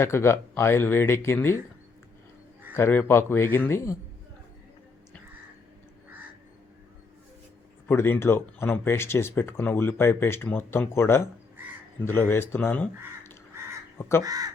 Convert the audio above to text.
చక్కగా ఆయిల్ వేడెక్కింది, కరివేపాకు వేగింది. ఇప్పుడు దీంట్లో మనం పేస్ట్ చేసి పెట్టుకున్న ఉల్లిపాయ పేస్ట్ మొత్తం కూడా ఇందులో వేస్తున్నాను. ఒక